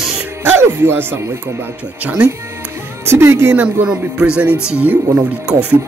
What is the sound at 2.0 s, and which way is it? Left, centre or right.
Speech, centre.